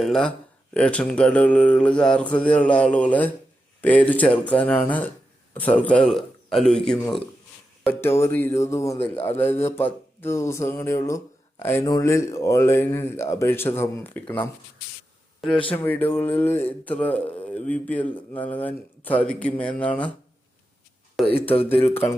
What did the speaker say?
ഉള്ള റേഷൻ കാർഡുകൾക്ക് അർഹതയുള്ള ആളുകളെ പേര് ചേർക്കാനാണ് സർക്കാർ ആലോചിക്കുന്നത്. ഒക്ടോബർ 20 മുതൽ, അതായത് 10 ദിവസം കൂടെയുള്ളൂ, അതിനുള്ളിൽ ഓൺലൈനിൽ അപേക്ഷ സമർപ്പിക്കണം. 1 ലക്ഷം വീടുകളിൽ ഇത്ര BPL നൽകാൻ സാധിക്കും എന്നാണ് ഇത്തരത്തിൽ കണക്ക്.